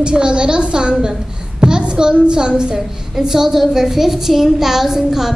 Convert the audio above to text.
Into a little songbook, Puck's Golden Songster, and sold over 15,000 copies.